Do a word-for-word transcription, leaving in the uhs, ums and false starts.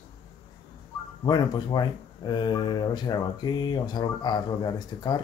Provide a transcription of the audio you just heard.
Bueno, pues guay. Eh, a ver si hay algo aquí. Vamos a, a rodear este carro.